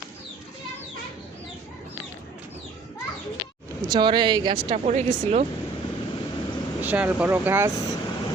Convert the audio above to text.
ঝড়ে এই গাছটা পড়ে গেছিল, বিশাল বড় গাছ।